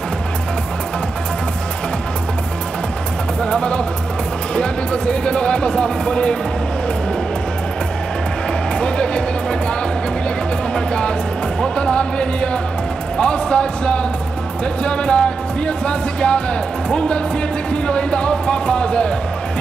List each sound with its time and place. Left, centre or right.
3.4 s music: left
8.7 s music: left
10.7 s music: left
13.2 s a sound: left
14.8 s music: left
17.8 s music: left